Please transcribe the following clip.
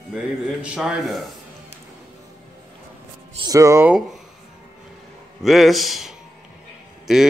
Made in China. So, this is.